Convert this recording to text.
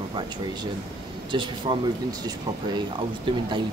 Batteries, and just before I moved into this property, I was doing daily